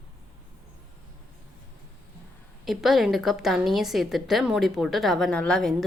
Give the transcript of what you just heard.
இப்போ 2 கப் தண்ணியும் சேர்த்துட்டு மூடி போட்டு ரவை நல்லா வெந்து.